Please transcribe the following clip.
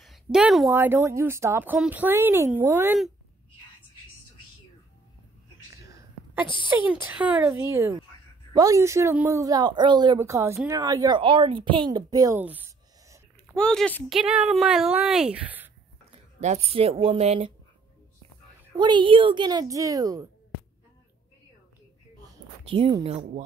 Then why don't you stop complaining, woman? Yeah, it's like she's still here. Like she's I'm sick and tired of you. Well, you should have moved out earlier because now you're already paying the bills. Well, just get out of my life. That's it, woman. What are you gonna do? Do you know what?